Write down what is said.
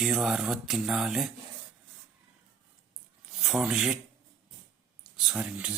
064 4 digit, sorry.